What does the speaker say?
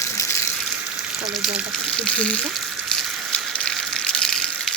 কলের জলটাকে শুকিয়ে নিলাম।